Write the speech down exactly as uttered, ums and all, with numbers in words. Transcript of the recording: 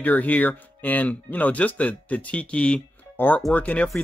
Here, and you know, just the, the tiki artwork and everything.